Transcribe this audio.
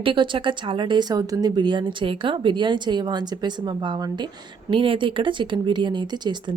ఇంటికి వచ్చాక చాలా డేస్ అవుతుంది బిర్యానీ చేయక. బిర్యానీ చేయవా అని చెప్పేసి మా బావ అంటే నేనైతే ఇక్కడ చికెన్ బిర్యానీ అయితే చేస్తున్నాను.